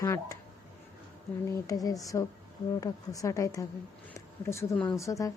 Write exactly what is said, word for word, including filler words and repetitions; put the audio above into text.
ছাঁট, মানে এটা যে সব পুরোটা খোসাটাই থাকে, ওটা শুধু মাংস থাকে।